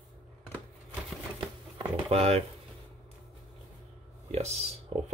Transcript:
05. Yes, 05.